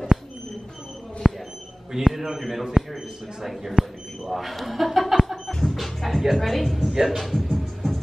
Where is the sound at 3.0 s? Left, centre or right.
Right.